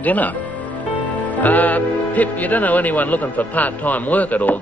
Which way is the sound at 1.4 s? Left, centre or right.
Left.